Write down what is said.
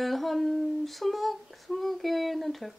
한 20개는 될.